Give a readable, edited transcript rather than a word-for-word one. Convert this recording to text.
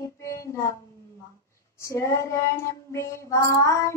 ನಮ್ಮ ಶರಣೆಂಬೆ ವಾಣಿ.